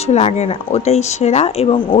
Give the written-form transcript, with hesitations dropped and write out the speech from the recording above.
লাগে না, ওটাই সেরা এবং।